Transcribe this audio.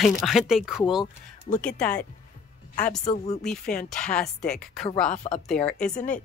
Aren't they cool? Look at that absolutely fantastic carafe up there. Isn't it